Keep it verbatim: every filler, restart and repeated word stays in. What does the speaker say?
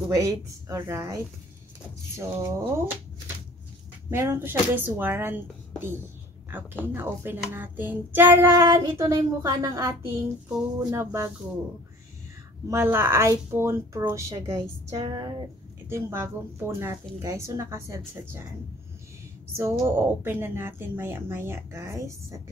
Wait, alright. So, meron to siya guys, warranty. Okay, na-open na natin. Charan! Ito na yung mukha ng ating phone na bago. Mala iPhone Pro siya guys. Charan! Ito yung bagong phone natin guys. So, nakasel sa dyan. So, open na natin maya-maya guys.